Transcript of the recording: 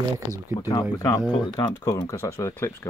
Yeah, because we could do over there. We can't cover them because that's where the clips go.